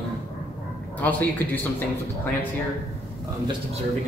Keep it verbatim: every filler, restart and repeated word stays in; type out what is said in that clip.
Also, you could do some things with the plants here, um, just observing.